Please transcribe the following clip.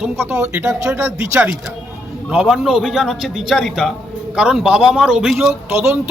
প্রথম কথা, এটা হচ্ছে এটা দ্বিচারিতা। নবান্ন অভিযান হচ্ছে দ্বিচারিতা, কারণ বাবা মার অভিযোগ তদন্ত।